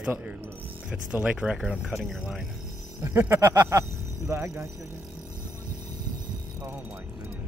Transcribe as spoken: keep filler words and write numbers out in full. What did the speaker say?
The, There, look. If it's the lake record, I'm cutting your line. I got you, I got you. Oh my goodness.